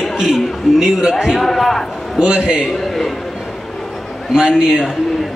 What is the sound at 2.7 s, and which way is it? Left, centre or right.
Speech, centre.